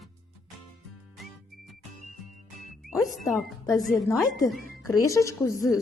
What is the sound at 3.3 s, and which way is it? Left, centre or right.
A woman's voice, centre.